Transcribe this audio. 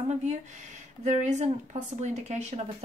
Some of you, there is a possible indication of a